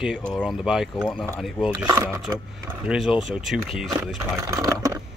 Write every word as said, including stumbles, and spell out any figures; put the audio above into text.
Or on the bike or whatnot, and it will just start up. There is also two keys for this bike as well.